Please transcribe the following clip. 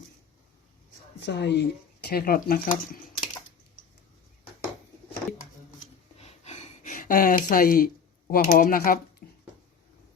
ใส่แครอทนะครับ ใส่หัวหอมนะครับ